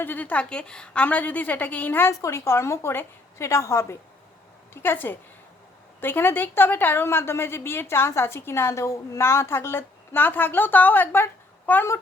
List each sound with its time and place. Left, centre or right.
0.0 s a woman's voice: left
2.2 s a woman's voice: left